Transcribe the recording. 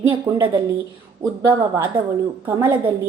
ಯಜ್ಞಕುಂಡದಲ್ಲಿ ಉದ್ಭವವಾದವಳು, ಕಮಲದಲ್ಲಿ.